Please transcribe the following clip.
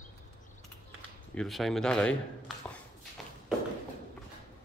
I ruszajmy dalej.